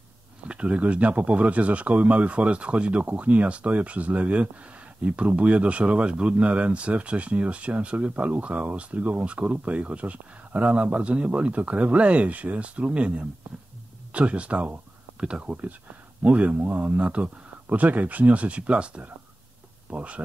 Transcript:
Któregoś dnia po powrocie ze szkoły mały Forrest wchodzi do kuchni, ja stoję przy zlewie i próbuję doszorować brudne ręce. Wcześniej rozciąłem sobie palucha o ostrygową skorupę i chociaż rana bardzo nie boli, to krew leje się strumieniem. Co się stało? Pyta chłopiec. Mówię mu, a on na to: poczekaj, przyniosę ci plaster. Poszedł.